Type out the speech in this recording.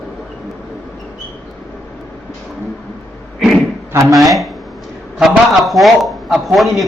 ทันไหม คำว่าอโภอโภนี่มี